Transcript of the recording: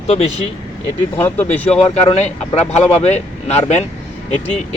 বেশি, এটির ঘনত্ব বেশি হওয়ার কারণে আপনারা ভালোভাবে নাড়বেন। এটি।